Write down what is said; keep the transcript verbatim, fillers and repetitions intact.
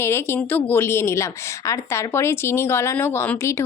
নেড়ে কিন্তু গলিয়ে নিলাম। আর তারপরে চিনি গলানো কমপ্লিট।